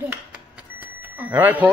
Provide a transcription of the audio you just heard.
All right, pull.